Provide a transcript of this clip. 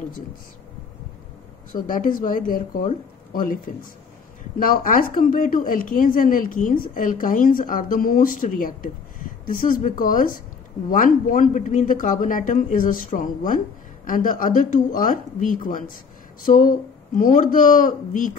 Halogens. So that is why they are called olefins. Now, as compared to alkanes and alkenes, alkynes are the most reactive. This is because one bond between the carbon atom is a strong one and the other two are weak ones. So more the weak